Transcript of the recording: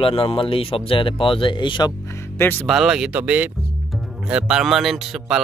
Normally সব জায়গাতে পাওয়া যায়। এইসব পেটস ভালো লাগে, তবে পার্মানেন্ট পালা।